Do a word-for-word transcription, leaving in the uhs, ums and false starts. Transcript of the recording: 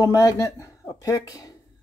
Magnet, a pick.